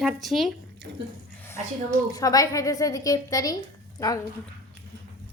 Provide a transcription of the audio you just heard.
খাচ্ছি। আসি খাবো। সবাই খাইতেছে এদিকে ইফতারি। আর।